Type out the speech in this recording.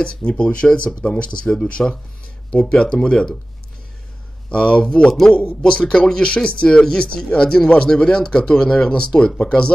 Не получается, потому что следует шах по пятому ряду. Вот, ну, после король e6 есть один важный вариант, который, наверное, стоит показать.